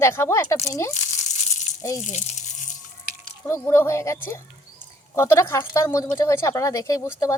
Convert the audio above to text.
দেখাবো একটা ভেঙে, এই যে পুরো গুঁড়ো হয়ে গেছে। কতটা খাস্তার মুচমুচে হয়েছে আপনারা দেখেই বুঝতে পারছেন।